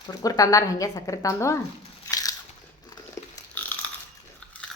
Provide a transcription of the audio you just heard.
ಕುರ್ಕುರ್ ತಂದಾರ ಹಾಗೆ ಸಕ್ಕರೆ ತಂದು.